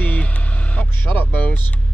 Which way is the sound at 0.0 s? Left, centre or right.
Left.